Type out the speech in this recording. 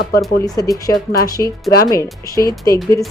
अपर police अधीक्षक नाशिक ग्रामीण श्री तेगबीर.